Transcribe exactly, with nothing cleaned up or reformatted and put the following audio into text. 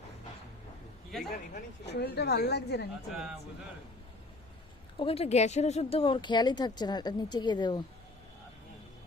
শরীরটা ভালো লাগছে না, নিচে। ওকে একটা গ্যাসের ওষুধ দেবো, ওর খেয়ালই থাকছে না, নিচে গিয়ে দেবো।